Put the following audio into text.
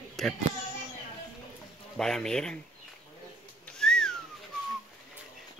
Vaya, miren.